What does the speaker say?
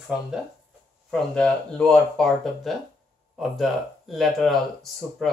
From the lower part of the lateral supra.